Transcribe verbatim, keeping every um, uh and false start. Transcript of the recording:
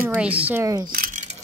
Racers.